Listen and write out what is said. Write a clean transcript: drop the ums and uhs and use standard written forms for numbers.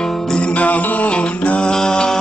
Dina nkunda.